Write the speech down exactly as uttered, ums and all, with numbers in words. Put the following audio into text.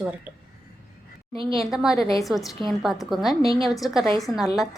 வரட்டும். நீங்கள் எந்த மாதிரி ரைஸ் வச்சுருக்கீங்கன்னு பார்த்துக்கோங்க. நீங்கள் வச்சுருக்க ரைஸ் நல்லா.